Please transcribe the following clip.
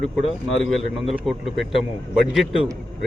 కూడా 4,200 కోట్లు పెట్టాము. బడ్జెట్.